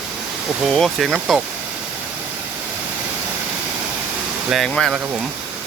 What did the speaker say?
โอ้โห เสียงน้ำตก แรงมากแล้วครับผม